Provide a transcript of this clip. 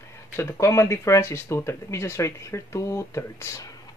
So the common difference is 2/3. Let me just write here 2/3.